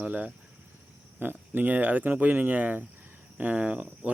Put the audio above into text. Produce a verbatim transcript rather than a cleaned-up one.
முதல்ல. நீங்கள் அதுக்குன்னு போய் நீங்கள். ஒரு.